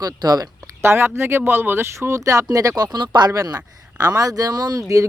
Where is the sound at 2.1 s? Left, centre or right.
Right.